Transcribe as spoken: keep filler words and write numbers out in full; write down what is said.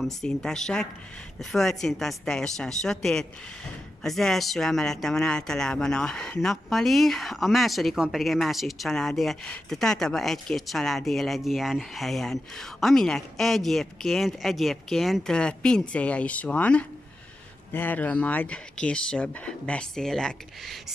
Szintesek. A földszint az teljesen sötét, az első emeleten van általában a nappali, a másodikon pedig egy másik család él, tehát általában egy-két család él egy ilyen helyen. Aminek egyébként, egyébként pincéje is van, de erről majd később beszélek.